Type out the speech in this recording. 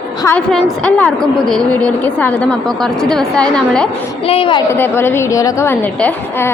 Hi friends, എല്ലാവർക്കും പുതിയൊരു വീഡിയോയിലേക്ക് സ്വാഗതം. അപ്പോൾ കുറച്ച് ദിവസമായി നമ്മൾ ലൈവായിട്ട് ഇതേപോലെ വീഡിയോയിലൊക്കെ വന്നിട്ട്.